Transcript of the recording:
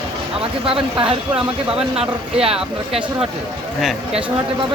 আমাকে পাবেন পাহাড়পুর, আমাকে পাবেন নাটোর, আপনার কেশরহাটে। হ্যাঁ, কেশরহাটে পাবেন।